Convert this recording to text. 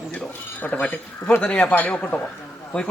Automatic ഇപ്പോൾ തന്നെ ഞാൻ പാടി നോക്കട്ടോ.